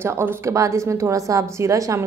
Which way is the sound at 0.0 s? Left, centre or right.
Right.